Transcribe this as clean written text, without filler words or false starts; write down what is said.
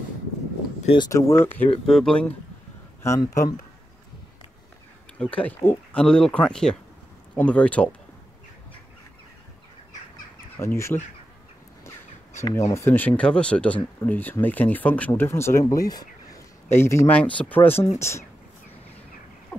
Appears to work here at burbling. Hand pump. Okay. Oh, and a little crack here on the very top. Unusually. It's only on the finishing cover, so it doesn't really make any functional difference, I don't believe. AV mounts are present.